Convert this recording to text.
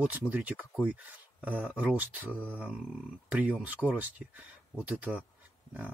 Вот смотрите, какой рост, прием скорости. Вот это.